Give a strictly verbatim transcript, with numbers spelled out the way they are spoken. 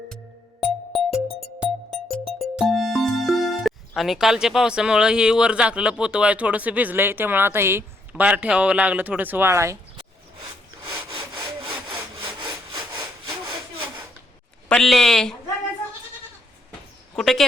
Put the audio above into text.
आणि कालच्या पावसामुळं हे वर झाकलेलं पोतवाय थोडंसं भिजलंय, त्यामुळं आता हे बाहेर ठेवावं लागलं, थोडंसं वाळाय. पल्ले कुठे?